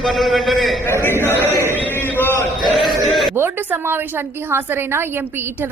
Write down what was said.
పన్నులు వెంటనే. బోర్డు సమావేశానికి హాజరైన ఎంపీ ఈటల.